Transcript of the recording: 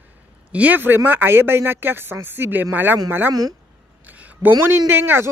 Ye vraiment ayebani na cœur sensible malamu malamu. Bomoni ndenge azo.